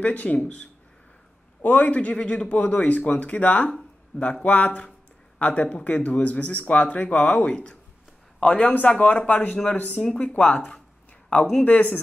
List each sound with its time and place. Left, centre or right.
0.0 s a man's voice: left
8.6 s a man's voice: left